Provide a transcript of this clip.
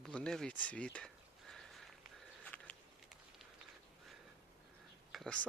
Яблуневий цвіт. Краса.